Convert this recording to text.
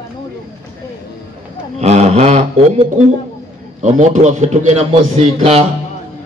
Aha, omuku omuntu waffe tugenda muziika.